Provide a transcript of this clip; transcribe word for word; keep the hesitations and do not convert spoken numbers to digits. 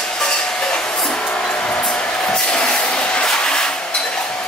(no speech)